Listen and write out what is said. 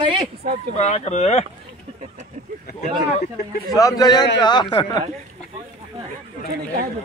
सब जयंत।